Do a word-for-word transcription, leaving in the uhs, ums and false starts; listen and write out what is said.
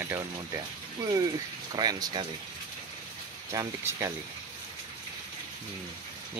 Daun muda. Wih, keren sekali. Cantik sekali. Hmm. Ini.